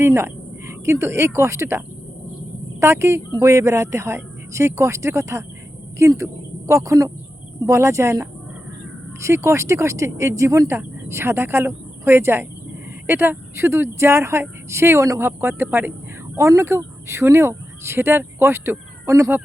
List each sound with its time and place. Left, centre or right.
0.0 s speech: right
2.8 s speech: right
15.3 s speech: right